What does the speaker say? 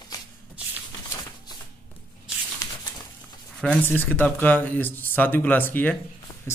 Friends, इस किताब का ये 7वीं क्लास की है।